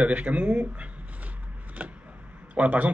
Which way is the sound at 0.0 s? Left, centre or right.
Right.